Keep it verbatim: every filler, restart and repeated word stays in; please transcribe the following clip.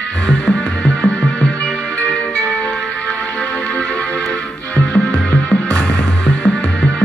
(no speech)